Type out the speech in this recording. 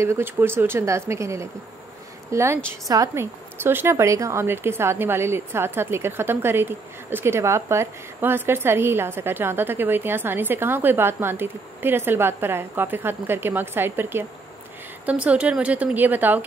हुए कुछ पुरसोच अंदाज में कहने लगी, लंच साथ में? सोचना पड़ेगा। ऑमलेट के साथ निवाले साथ साथ लेकर ख़त्म कर रही थी। उसके जवाब पर वह हंसकर सर ही हिला सका। जानता था कि वह इतनी आसानी से कहाँ कोई बात मानती थी। फिर असल बात पर आया। कॉफ़ी ख़त्म करके मग साइड पर किया। तुम सोचो और मुझे तुम ये बताओ।